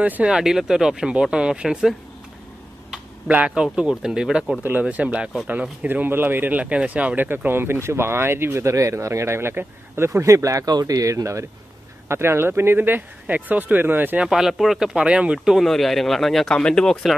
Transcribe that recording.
വെച്ചാൽ അടിയിലത്തെ ഒരു option, bottom options black out കൊടുത്തിട്ടുണ്ട്. ഇവിടെ കൊടുത്തുള്ളത് വെച്ചാൽ ബ്ലാക്ക് ഔട്ടാണ്. ഇതിനു മുമ്പുള്ള വേരിയന്റിലൊക്കെ എന്ന് വെച്ചാൽ അവിടെയൊക്കെ ക്രോം ഫിനിഷ് വാരി വിതറുകയായിരുന്നു ഇറങ്ങിയ ടൈമിലൊക്കെ. അത് fully black out ചെയ്തിട്ടുണ്ട് അവർ. അത്രയാണുള്ളത്. പിന്നെ ഇതിന്റെ എക്സോസ്റ്റ് വരുന്നതെന്ന് വെച്ചാൽ ഞാൻ പലപ്പോഴൊക്കെ പറയാൻ വിട്ടുപോകുന്ന ഒരു കാര്യങ്ങളാണ്. ഞാൻ കമൻറ്റ് ബോക്സിലാണ്.